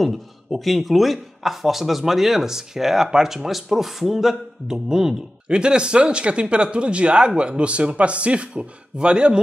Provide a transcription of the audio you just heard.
O que inclui a Fossa das Marianas, que é a parte mais profunda do mundo. O interessante é que a temperatura de água no Oceano Pacífico varia